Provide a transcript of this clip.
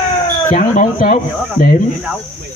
Chắn bóng tốt, điểm.